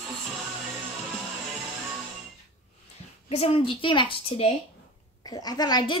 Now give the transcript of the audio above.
I guess I'm gonna do 3 matches today, because I thought I did.